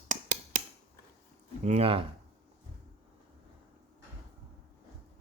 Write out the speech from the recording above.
Nga.